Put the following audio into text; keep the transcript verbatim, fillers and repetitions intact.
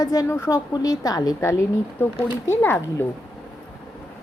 যেন সকলে তালে তালে নৃত্য করিতে লাগিল।